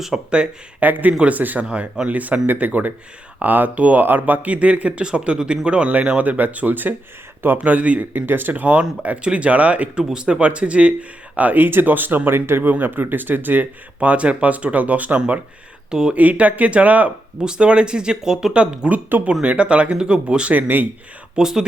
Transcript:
সপ্তাহে একদিন করে সেশন হয়, অনলি সানডেতে করে। তো আর বাকিদের ক্ষেত্রে সপ্তাহে দুদিন করে অনলাইনে আমাদের ব্যাচ চলছে। তো আপনারা যদি ইন্টারেস্টেড হন, অ্যাকচুয়ালি যারা একটু বুঝতে পারছে যে এই যে 10 নাম্বার ইন্টারভিউ এবং অ্যাপটিটিউড টেস্টের যে 5 আর 5 টোটাল 10 নাম্বার, তো এইটাকে যারা বুঝতে পারেছি যে কতটা গুরুত্বপূর্ণ এটা, তারা কিন্তু কেউ বসে নেই প্রস্তুতি।